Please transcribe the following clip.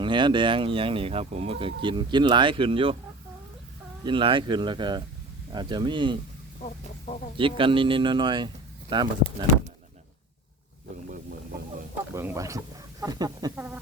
แหแดงอหยังนี่ครับ ผมมันก็กินหลายขึ้นอยู่ กินหลายขึ้นแล้วก็อาจจะมี จิกกันนิดๆหน่อยๆตามภาษานั่นๆๆเบิ่งเบิ่งเบิ่งเบิ่งเบิ่งเบิ่งไป